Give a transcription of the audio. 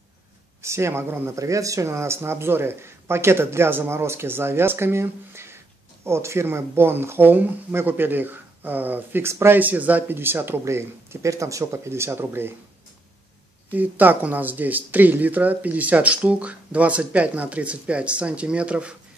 Всем огромный привет! Сегодня у нас на обзоре пакеты для заморозки с завязками от фирмы Bonhome. Мы купили их в фикс прайсе за 50 рублей. Теперь там все по 50 рублей. Итак, у нас здесь 3 литра, 50 штук, 25 на 35 сантиметров.